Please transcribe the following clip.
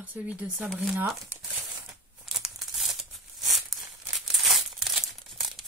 Celui de Sabrina.